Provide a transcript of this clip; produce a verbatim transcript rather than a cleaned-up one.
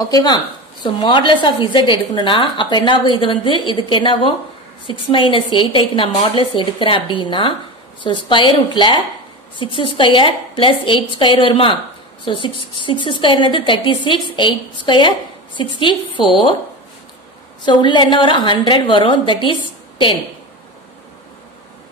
ஓகேவா? So modulus of Z எடுக்கணும்னா அப்ப என்ன ஆகும்? இது வந்து இதுக்கு என்ன ஆகும்? Six minus eight ஐக்கு நான் மாடுலஸ் எடுக்கிறேன் அப்படின்னா, ஸோ ஸ்கொயர் ரூட்ல six square plus eight square வருமா? So six six ஸ்கொயர்னது thirty six, eight square sixty four. So உள்ள என்ன வரும்? ஹண்ட்ரட் வரும். That is ten.